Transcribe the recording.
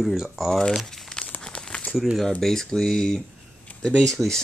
Tutors are basically